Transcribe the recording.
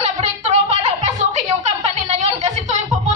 Na breakthrough para pasukin yung company na yon kasi tuwing pupunta